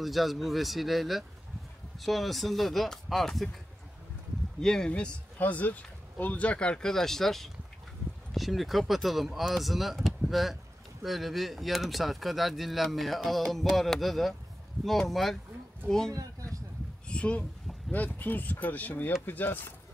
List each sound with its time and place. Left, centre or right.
0.0 s speech: centre
4.6 s speech: centre
16.1 s speech: right
17.1 s speech: centre